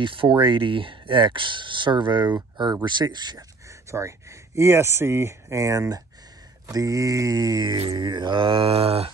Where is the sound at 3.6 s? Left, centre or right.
Right.